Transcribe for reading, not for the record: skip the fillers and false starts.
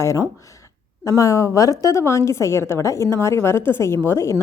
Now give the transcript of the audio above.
ஆயிரும். நம்ம வறுத்தது வாங்கி செய்கிறத விட இந்த மாதிரி வறுத்து செய்யும்போது இன்னும்.